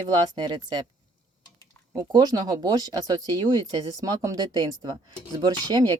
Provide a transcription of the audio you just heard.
Власний рецепт. У кожного борщ асоціюється зі смаком дитинства, з борщем,